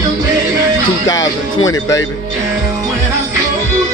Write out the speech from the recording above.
2020, baby.